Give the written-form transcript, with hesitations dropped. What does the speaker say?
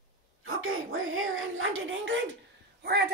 Okay, we're here in London, England. We're at